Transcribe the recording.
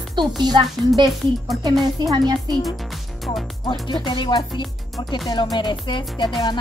Estúpida, imbécil, ¿por qué me decís a mí así? ¿Por qué te digo así? Porque te lo mereces, ya te van a